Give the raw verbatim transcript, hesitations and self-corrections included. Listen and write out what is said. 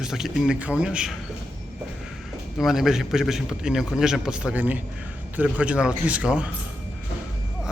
Jest taki inny kołnierz. Normalnie byliśmy, później byliśmy pod innym kołnierzem podstawieni, który wychodzi na lotnisko.